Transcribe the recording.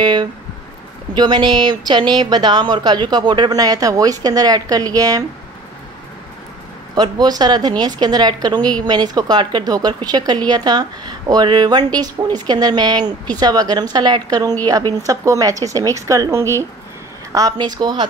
जो मैंने चने, बादाम और काजू का पाउडर बनाया था वो इसके अंदर ऐड कर लिया है। और बहुत सारा धनिया इसके अंदर ऐड करूँगी। मैंने इसको काट कर धोकर खुश्क कर लिया था। और 1 टीस्पून इसके अंदर मैं पिसा हुआ गरम मसाला ऐड करूँगी। अब इन सबको मैं अच्छे से मिक्स कर लूँगी। आपने इसको हाथ